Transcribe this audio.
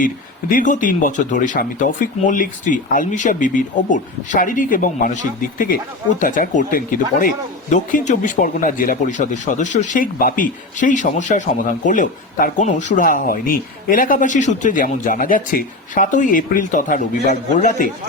দীর্ঘ 3 বছর ধরে স্বামী তৌফিক মল্লিক স্ত্রী আলমিশা বিবির ওপর শারীরিক এবং মানসিক দিক থেকে অত্যাচার করতেন, কিন্তু পরে দক্ষিণ 24 পরগনা জেলা পরিষদের সদস্য শেখ বাপি সেই সমস্যার সমাধান করলেও তার কোনো সুরাহা হয়নি। এলাকাবাসী সূত্রে যেমন জানা যাচ্ছে, 7ই এপ্রিল তথা রবিবার ভোররাতে।